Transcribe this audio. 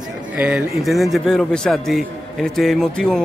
El intendente Pedro Pesatti, en este emotivo